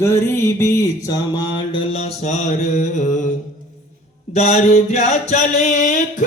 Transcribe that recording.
गरिबीचा मांडला सार, दारिद्र्याच्या लेख.